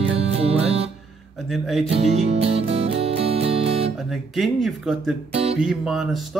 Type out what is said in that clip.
And 4 hands, and then A to D, and again you've got the B minor stop.